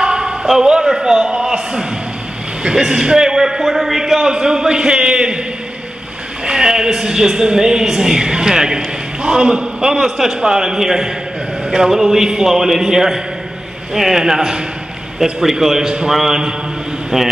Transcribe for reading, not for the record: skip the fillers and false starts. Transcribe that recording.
Oh, wonderful, awesome. This is great. We're at Puerto Rico, Zumba Cave. And this is just amazing. Okay, I can almost touch bottom here. Got a little leaf flowing in here. And that's pretty cool. There's Ron.